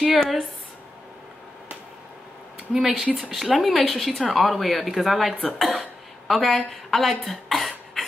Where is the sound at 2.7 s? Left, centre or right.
Centre.